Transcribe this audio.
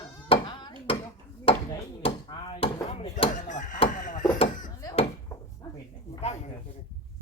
ไหนนี่ตาย มันละวะ เป็นได้